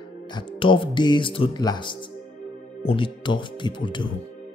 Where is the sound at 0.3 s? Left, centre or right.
Left.